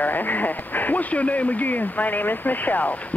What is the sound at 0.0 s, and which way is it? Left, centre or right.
Speech, left.